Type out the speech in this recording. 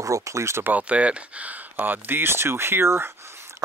Real pleased about that. These two here